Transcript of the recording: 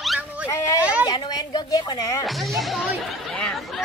Ê, ê, ông già Noel rớt dép rồi nè. Rớt dép rồi. Nè.